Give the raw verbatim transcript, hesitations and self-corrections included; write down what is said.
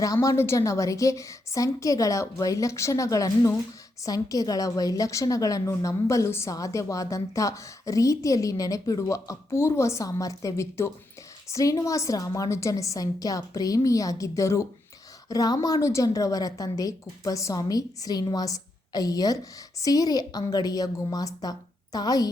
ರಾಮಾನುಜನ್ ಅವರಿಗೆ ಸಂಖ್ಯೆಗಳ ವೈಲಕ್ಷಣ್ಯಗಳನ್ನು ಸಂಖ್ಯೆಗಳ ವೈಲಕ್ಷಣ್ಯಗಳನ್ನು ನಂಬಲು ಸಾಧ್ಯವಾದಂಥ ರೀತಿಯಲ್ಲಿ ನೆನಪಿಡುವ ಅಪೂರ್ವ ಸಾಮರ್ಥ್ಯವಿತ್ತು. ಶ್ರೀನಿವಾಸ ರಾಮಾನುಜನ್ ಸಂಖ್ಯಾ ಪ್ರೇಮಿಯಾಗಿದ್ದರು. ರಾಮಾನುಜನ್ರವರ ತಂದೆ ಕುಪ್ಪಸ್ವಾಮಿ ಶ್ರೀನಿವಾಸ್ ಅಯ್ಯರ್ ಸೀರೆ ಅಂಗಡಿಯ ಗುಮಾಸ್ತ. ತಾಯಿ.